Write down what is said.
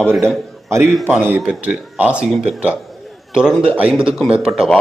அவரிடம் அறிவிப்பாணையை பெற்று ஆசியும் பெற்றார். தொடர்ந்து 50க்கும் மேற்பட்ட.